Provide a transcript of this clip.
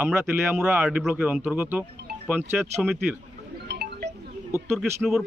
আমরা তেলিয়ামুড়া আরডি ব্লকের অন্তর্গত পঞ্চায়েত সমিতির উত্তর কৃষ্ণপুর।